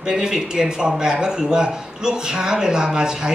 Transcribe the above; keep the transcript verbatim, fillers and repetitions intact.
Benefit gain from brand ก็คือว่าลูกค้าเวลามาใช้